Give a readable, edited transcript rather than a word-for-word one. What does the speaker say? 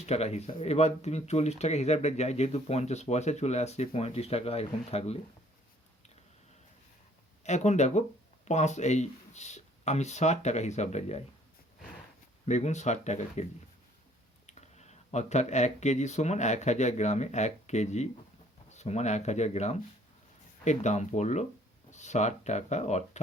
টাকা হিসাব। এবার তুমি 40 টাকা হিসাবটা যাই, যেহেতু 50 পয়সা চলে আসছে, 35 টাকা এরকম থাকলে। এখন দেখো এই আমি 60 টাকা হিসাবটা যাই, বেগুন 60 টাকা কেজি, অর্থাৎ 1 কেজি সমান 1000 গ্রামে, 1 কেজি সমান 1000 গ্রাম, এর দাম পড়লো 60 টাকা, অর্থাৎ।